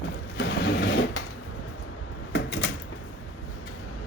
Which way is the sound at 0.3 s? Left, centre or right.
Left.